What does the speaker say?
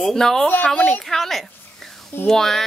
No, how many? Count it. 1.